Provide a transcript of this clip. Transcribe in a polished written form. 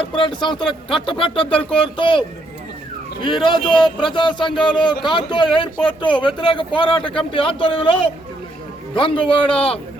corporate సంస్థలకు కట్టపెట్టొద్దని కోరుతూ ఈరోజు ప్రజా సంఘాలు కార్గో ఎయిర్పోర్టు వ్యతిరేక పోరాట కమిటీ ఆధ్వర్యంలో గంగువాడ